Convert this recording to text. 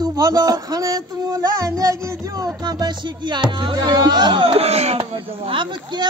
भलो खणे तुमले नेगी जो कब शिकिया। अब के।